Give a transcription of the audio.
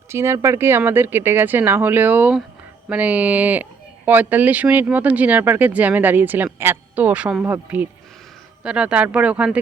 চিনার পার্কে আমাদের কেটে গেছে না হলেও মানে 45 মিনিট মতন চিনার পার্কের জ্যামে দাঁড়িয়েছিলাম, এত অসম্ভব ভিড়। তারপরে ওখান থেকে।